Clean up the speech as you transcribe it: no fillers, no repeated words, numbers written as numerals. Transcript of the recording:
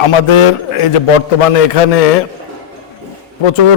আমাদের এই যে বর্তমানে এখানে প্রচুর।